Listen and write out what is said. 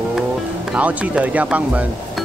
然后记得一定要帮我们。